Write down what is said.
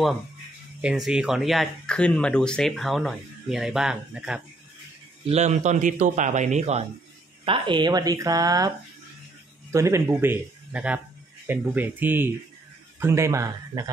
วม NC ขออนุญาตขึ้นมาดู safe house หน่อยมีอะไรบ้างนะครับ เริ่มต้นที่ตู้ปลาใบนี้ก่อนตาเอ๋สวัสดีครับ ตัวนี้เป็น blue base นะครับ เป็น blue base ที่เพิ่งได้มานะครับ